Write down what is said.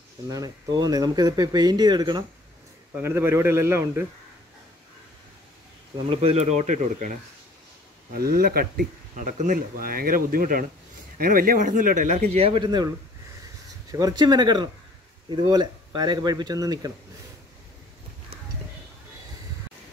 എന്നാണ് തോന്നുന്നത്. നമുക്കിതിപ്പോൾ പെയിൻറ്റ് ചെയ്തെടുക്കണം. അപ്പം അങ്ങനത്തെ പരിപാടികളെല്ലാം ഉണ്ട്. നമ്മളിപ്പോൾ ഇതിലൊരു ഓട്ടം ഇട്ട് കൊടുക്കുകയാണ്. നല്ല കട്ടി, നടക്കുന്നില്ല, ഭയങ്കര ബുദ്ധിമുട്ടാണ്. അങ്ങനെ വലിയ പാടൊന്നുമില്ല കേട്ടോ, എല്ലാവർക്കും ചെയ്യാൻ പറ്റുന്നേ ഉള്ളൂ. പക്ഷെ കുറച്ച് മെനക്കെടണം, ഇതുപോലെ പാരയൊക്കെ പഴിപ്പിച്ചൊന്ന് നിൽക്കണം.